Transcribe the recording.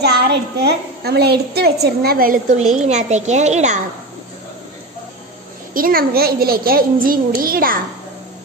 ജാറെടുത്ത് നമ്മൾ എടുത്തു വെച്ചിരുന്ന വെളുത്തുള്ളി ഇതിനകത്തേക്ക് ഇടാം. ഇനി നമുക്ക് ഇതിലേക്ക് ഇഞ്ചിയും കൂടി ഇടാം.